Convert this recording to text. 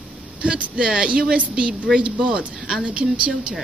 Put the USB bridge board on the computer.